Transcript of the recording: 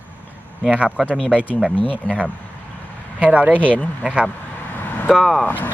เนี่ยครับก็จะมีใบจริงแบบนี้นะครับ ให้เราได้เห็นนะครับ ก็